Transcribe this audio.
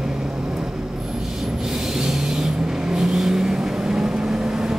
(no speech)